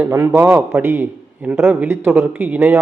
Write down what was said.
நண்பா படி என்ற விழித்தொடருக்கு இணையான.